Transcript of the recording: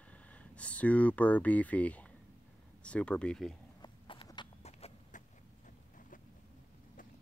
Super beefy. Super beefy.